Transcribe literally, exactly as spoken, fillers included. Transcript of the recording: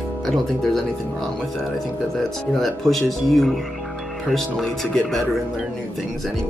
I don't think there's anything wrong with that. I think that that's, you know, that pushes you personally to get better and learn new things anyway.